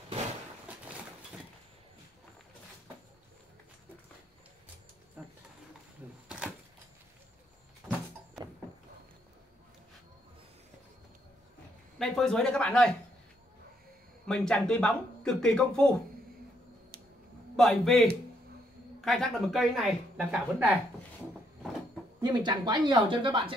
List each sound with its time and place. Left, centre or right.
5.2 s a sound: centre
7.8 s vehicle: centre
12.0 s speech: centre
14.2 s speech: centre
17.6 s speech: centre
22.2 s a woman's voice: centre